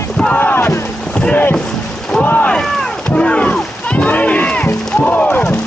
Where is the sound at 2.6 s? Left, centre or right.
Centre.